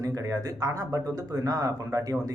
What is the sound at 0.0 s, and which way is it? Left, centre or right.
Speech, right.